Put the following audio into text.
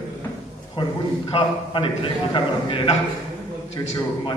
Hawn hun kha a nei thei tih kha ka rawn ngen a, chu chu.